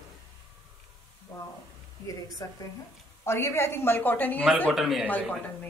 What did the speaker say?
वाह, ये देख सकते हैं। और ये भी I think मल कॉटन ही है। मल कॉटन में। मल कॉटन में।